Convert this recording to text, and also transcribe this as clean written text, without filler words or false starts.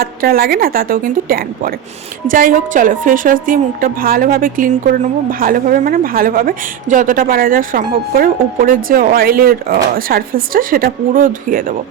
হাতটা লাগে না, তাতেও কিন্তু ট্যান পড়ে। যাই হোক, চলো ফেস ওয়াশ দিয়ে মুখটা ভালোভাবে ক্লিন করে নেবো। ভালোভাবে মানে ভালোভাবে যতটা পারা যায় সম্ভব করে ওপরের যে অয়েলের সারফেসটা সেটা পুরো ধুয়ে দেবো।